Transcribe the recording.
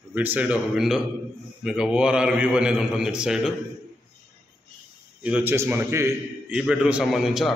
ఇటు సైడ్ ఒక విండో, మీకు ORR view అనేది ఉంటుంది ఇటు సైడ్. ఇది వచ్చేసి మనకి ఈ బెడ్రూమ్ సంబంధించిన.